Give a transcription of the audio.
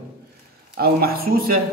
أو محسوسة.